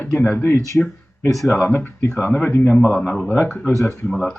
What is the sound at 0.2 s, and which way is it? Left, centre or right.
Speech, left.